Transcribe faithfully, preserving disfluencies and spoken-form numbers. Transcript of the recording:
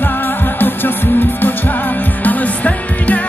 A občas úskočná, ale stejně.